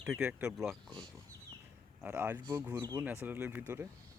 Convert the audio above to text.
থেকে একটা ব্লগ করব। আর আসবো, ঘুরবো ন্যাচারালের ভিতরে।